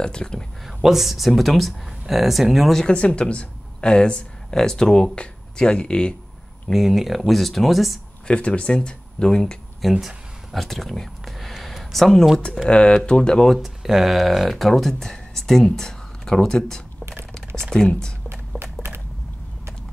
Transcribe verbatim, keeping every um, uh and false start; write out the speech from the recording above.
Endarterectomy. What's symptoms? Uh, neurological symptoms as uh, stroke, T I A, mean with stenosis, fifty percent doing endarterectomy. Some note uh, told about uh, carotid stent. Carotid stent.